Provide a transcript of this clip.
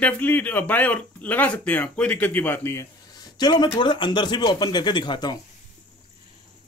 Definitely bye और लगा सकते हैं आप, कोई दिक्कत की बात नहीं है। चलो मैं थोड़ा अंदर से भी ओपन करके दिखाता हूँ।